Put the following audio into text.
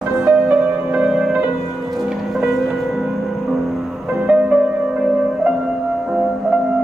(no speech)